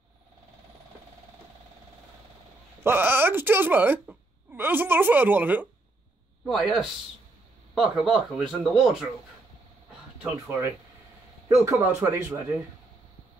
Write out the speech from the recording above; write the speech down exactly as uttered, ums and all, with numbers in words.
Uh, excuse me, isn't there a third one of you? Why, yes. Marco Marco is in the wardrobe. Don't worry. He'll come out when he's ready.